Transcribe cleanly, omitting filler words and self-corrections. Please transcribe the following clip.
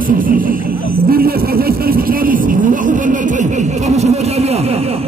Bin mai shagon Shamsu Jamus na uban nan kai kafin shigo jami'a.